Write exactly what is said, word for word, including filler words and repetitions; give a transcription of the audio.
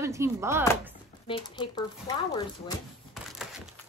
seventeen bucks. Make paper flowers with.